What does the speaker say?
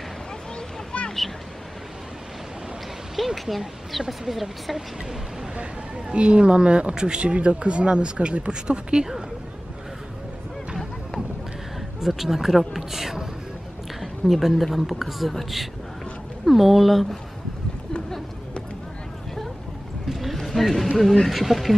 Także pięknie. Trzeba sobie zrobić selfie. I mamy oczywiście widok znany z każdej pocztówki. Zaczyna kropić. Nie będę wam pokazywać mola. No i przypadkiem.